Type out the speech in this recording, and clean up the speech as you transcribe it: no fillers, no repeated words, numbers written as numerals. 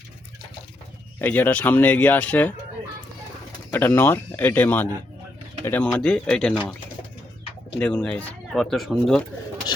এই যেটা সামনে এগিয়ে আসছে এটা নর, এটাই মাদি, এটা মাদি, এইটা নর। দেখুন গাইস কত সুন্দর।